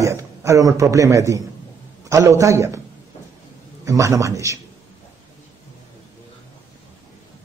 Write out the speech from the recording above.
Qalilhom il-problema hija din. Qallu tajjeb. Imma aħna m'aħniex.